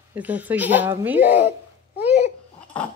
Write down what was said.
Is that so yummy?